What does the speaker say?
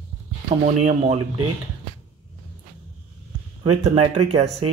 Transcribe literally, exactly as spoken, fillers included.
Ammonium molybdate with nitric acid.